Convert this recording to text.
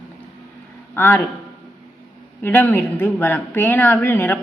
6. இடமிருந்து வலம். பேனாவில்.